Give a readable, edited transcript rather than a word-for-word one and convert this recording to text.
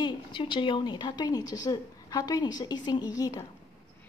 就只有你，他对你是一心一意的。